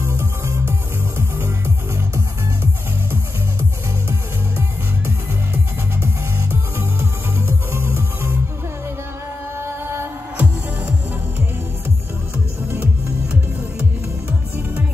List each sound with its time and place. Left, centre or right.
0.0 s music: right
9.6 s music: right
10.4 s music: right